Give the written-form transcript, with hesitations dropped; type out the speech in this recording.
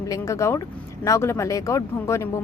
Linga Goud, Nagula మల్లయ్యగౌడ్, భుంగోని.